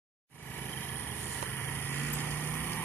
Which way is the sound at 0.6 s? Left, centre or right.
Left.